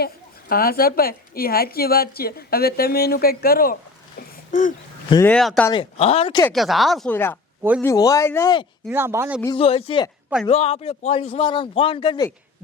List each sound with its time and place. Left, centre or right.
0.0 s a woman's voice: left
5.0 s speech: centre
5.3 s speech: centre
5.7 s a man's voice: left
6.4 s speech: centre
8.9 s speech: centre
9.4 s a man's voice: centre